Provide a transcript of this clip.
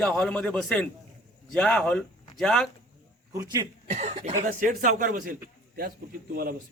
ज्या हॉलमध्ये बसेन, ज्या खुर्चीत एखादा सेठ सावकार बसेल, त्याच खुर्चीत तुम्हाला बसेल.